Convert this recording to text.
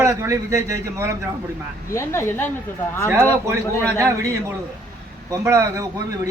சொல்லி விஜய் ஜெயிச்சு முதலமைச்சர் ஆக முடியுமா? என்ன எல்லாருமே சொல்றாங்க. சேவை கோழி கூணா தான் விடியும் பொழுது. பொம்பளை கோழி.